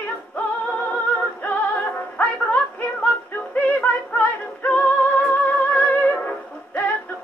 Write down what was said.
Soldier. I brought him up to be my pride and joy, who dared to